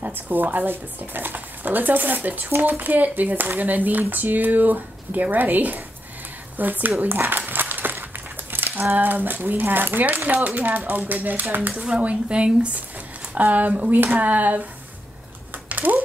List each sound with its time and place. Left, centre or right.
0.0 s speech: right
7.0 s crumpling: right
8.5 s a sound: right
8.9 s speech: right
11.7 s speech: centre; by 14.7 s right
15.7 s a sound: right